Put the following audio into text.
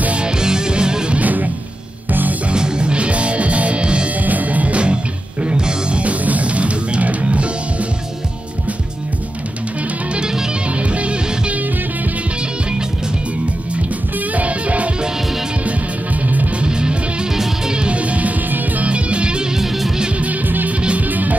(no speech)